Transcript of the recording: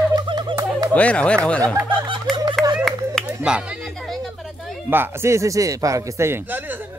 Fuera, fuera, fuera. Va. Va, sí, sí, sí, para que esté bien.